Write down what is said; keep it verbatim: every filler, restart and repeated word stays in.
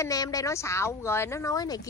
Anh em đây nói xạo rồi nó nói này.